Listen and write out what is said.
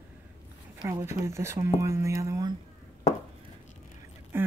I probably played this one more than the other one.